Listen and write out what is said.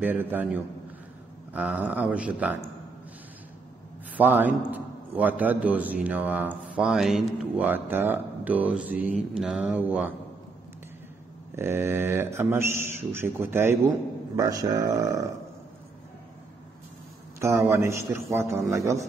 Better than you. ئەوە than. Find واتە دۆزینەوە. Find واتە دۆزینەوە. ئەمەش وشەی کۆتایی بوو. باشە، تا وانەیەکی تر خواتان لەگەڵ.